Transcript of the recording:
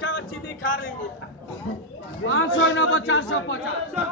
चीनी खा लेंगे। 500 नब्बे 450।